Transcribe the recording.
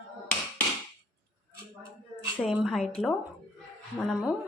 Same హైట్లో మనము.